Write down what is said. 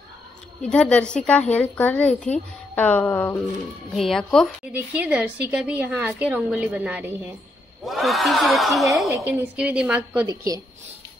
इधर दर्शिका हेल्प कर रही थी भैया को। ये देखिए दर्शिका भी यहाँ आके रंगोली बना रही है। छोटी सी बच्ची है लेकिन इसके भी दिमाग को देखिए।